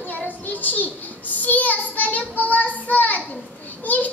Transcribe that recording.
Не различить, все стали полосатыми. Ни в